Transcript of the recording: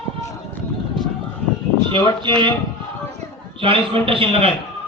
शेवटचे 40 मिनिटं शिल्लक आहेत.